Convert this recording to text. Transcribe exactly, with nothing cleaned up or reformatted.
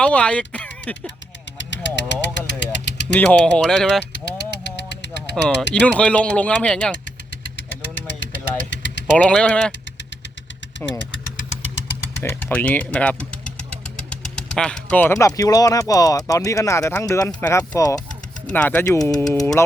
เอากว่าอีก น้ำแห้งมันห่อล้อกันเลยอ่ะ นี่ห่อห่อแล้วใช่ไหม ห่อห่อนี่ก็ห่อ เอออีนุ่นเคยลงลงน้ำแห้งยัง ไอ้รุ่นไม่เป็นไร พอลงแล้วใช่ไหมอืมนี่เอาอย่างนี้นะครับอ่ะก็สำหรับคิวล้อนะครับ ก็ตอนนี้ก็น่าจะทั้งเดือนนะครับ ก็น่าจะอยู่เรา